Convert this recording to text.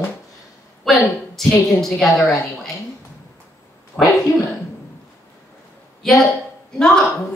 When taken together anyway. Quite human. Yet not